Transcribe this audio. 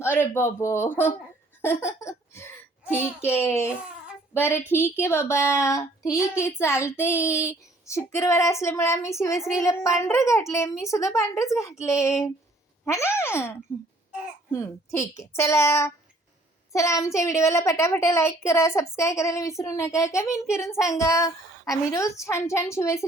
अरे बाबा, ठीक आहे, बरं ठीक आहे बाबा, ठीक आहे, चालते. शुक्रवार असल्यामुळे आम्ही शिवश्रीला पांढरं घातले, मी सुद्धा पांढरंच घातले, है ना? ठीक आहे, चला चला, आमच्या व्हिडिओला पटापटा लाईक करा, सबस्क्राईब करायला विसरू नका, कमेंट करून सांगा. आम्ही रोज छान छान शिवश्री.